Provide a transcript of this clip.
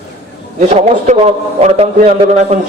যে সমস্ত গণতান্ত্রিক আন্দোলন এখন।